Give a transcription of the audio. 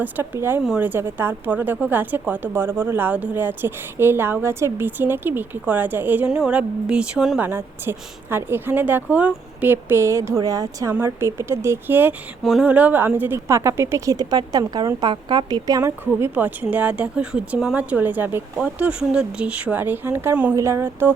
গাছটা প্রায় মরে যাবে। তারপরও দেখো গাছে কত বড় বড় লাউ ধরে আছে। এই লাউ গাছের বিচি নাকি বিক্রি করা যায়, এই জন্য ওরা বিছন বানাচ্ছে। আর এখানে দেখো পেঁপে ধরে আছে। আমার পেঁপেটা দেখে মনে হলো আমি যদি পাকা পেঁপে খেতে পারতাম, কারণ পাকা পেঁপে আমার খুবই পছন্দের। আর দেখো সূর্যি মামা চলে যাবে, কত সুন্দর দৃশ্য। আর এখানকার মহিলারা তো।